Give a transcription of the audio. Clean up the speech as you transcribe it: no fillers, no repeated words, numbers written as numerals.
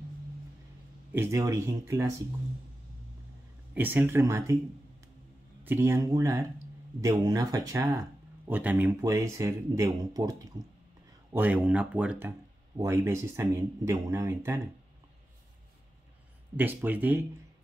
Es de origen clásico. Es el remate triangular de una fachada o también puede ser de un pórtico o de una puerta o hay veces también de una ventana. Después de